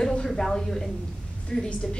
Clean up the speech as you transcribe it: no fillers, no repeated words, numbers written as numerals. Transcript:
Her value and through these depictions.